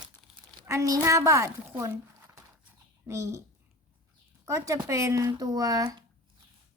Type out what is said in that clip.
อันนี้5 บาททุกคน นี่ ก็จะเป็นตัว